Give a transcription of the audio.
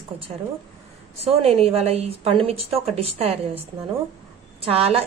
తీసుకొచ్చారు. సో నేను ఇవాళ ఈ పండుమిర్చితో ఒక డిష్ తయారు చేస్తున్నాను. చాలా